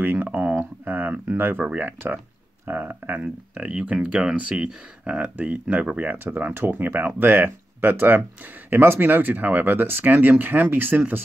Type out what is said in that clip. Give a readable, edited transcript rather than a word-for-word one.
Our Nova reactor. And you can go and see the Nova reactor that I'm talking about there. But it must be noted, however, that scandium can be synthesized.